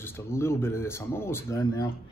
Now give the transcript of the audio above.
Just a little bit of this. I'm almost done now.